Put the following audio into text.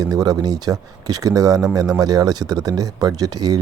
എന്നിവർ അഭിനയിച്ച കിഷ്കിന്ധകാണ്ഡം എന്ന മലയാള ചിത്രത്തിന്റെ ബഡ്ജറ്റ് 7.